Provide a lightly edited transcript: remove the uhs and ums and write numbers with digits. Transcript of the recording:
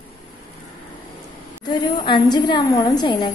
ഇതൊരു 5 ഗ്രാമോളം ചൈന.